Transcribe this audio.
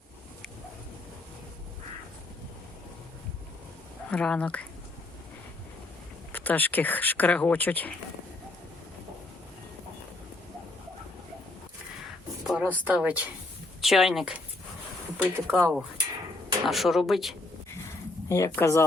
Ранок. Пташки шкрагочуть. Пора ставить чайник, пити каву. А що робить? Як казав.